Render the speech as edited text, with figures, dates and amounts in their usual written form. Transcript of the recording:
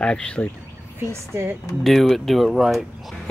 Actually feast it. Do it right.